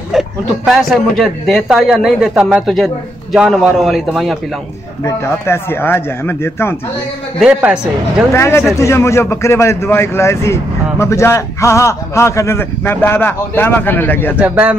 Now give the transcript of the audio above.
तो पैसे मुझे देता या नहीं देता, मैं तुझे जानवरों वाली दवाइयाँ पिलाऊं। बेटा पैसे आ जाए, मैं देता हूँ तुझे। दे पैसे जल्दी। पहले तो तुझे मुझे बकरे वाली दवाई खिलाई थी। हाँ। मैं बजाय हा हा हा करने से मैं बाबा बाबा करने लग गया। अच्छा।